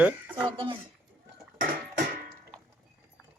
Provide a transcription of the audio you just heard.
చూద్దామండి.